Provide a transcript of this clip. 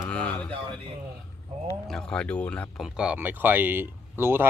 นะคอยดูนะครับ ผมก็ไม่ค่อยรู้เท่า